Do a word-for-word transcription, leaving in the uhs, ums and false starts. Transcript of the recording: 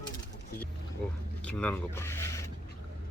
이게 오, 김 나는 것 봐.